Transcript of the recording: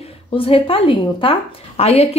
os retalhinhos, tá? Aí aqui